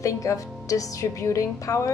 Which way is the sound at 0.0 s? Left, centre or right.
Left.